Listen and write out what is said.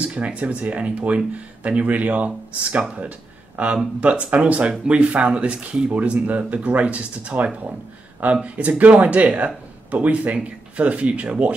Connectivity at any point, then you really are scuppered. And also, we've found that this keyboard isn't the greatest to type on. It's a good idea, but we think for the future, what